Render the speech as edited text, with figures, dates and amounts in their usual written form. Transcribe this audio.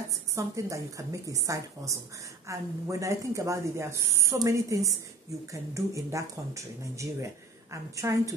That's something that you can make a side hustle. And when I think about it, there are so many things you can do in that country, Nigeria. I'm trying to